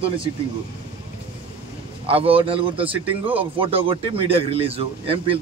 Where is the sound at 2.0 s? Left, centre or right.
Right.